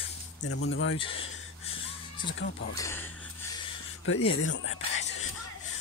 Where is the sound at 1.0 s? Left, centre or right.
Centre.